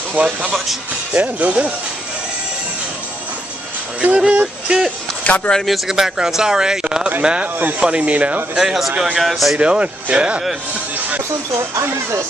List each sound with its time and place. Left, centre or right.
0.1 s speech: right
4.0 s speech: right
5.2 s speech: left
5.7 s speech: centre; by 8.4 s right
8.5 s speech: centre
9.6 s speech: right